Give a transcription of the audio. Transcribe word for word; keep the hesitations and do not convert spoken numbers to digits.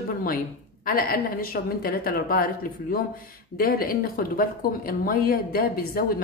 المية على الأقل هنشرب من تلاتة ل أربعة لتر في اليوم، ده لأن خدوا بالكم المية ده بتزود.